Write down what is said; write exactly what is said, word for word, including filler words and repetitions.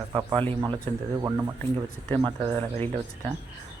பப்பாளி முளைச்சிருந்தது. ஒன்று மட்டும் இங்கே வச்சுட்டு மற்றதில் வெளியில் வச்சுட்டேன்.